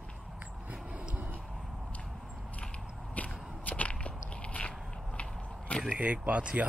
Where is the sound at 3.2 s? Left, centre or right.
Left.